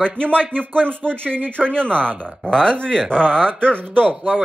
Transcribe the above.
Отнимать ни в коем случае ничего не надо. Разве? А, ты ж в долг.